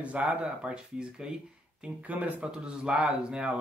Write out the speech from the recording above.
A parte física aí, tem câmeras para todos os lados, né?